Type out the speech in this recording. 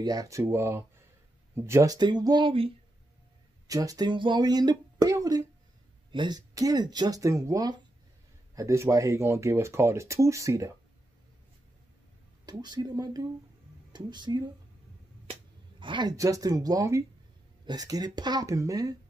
React to Justin Rory. Justin Rory in the building. Let's get it, Justin Rory. Now this right here gonna give us called a two-seater. Two-seater, my dude. Two-seater. All right, Justin Rory. Let's get it popping, man.